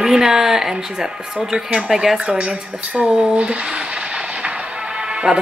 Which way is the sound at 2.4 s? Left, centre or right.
Right.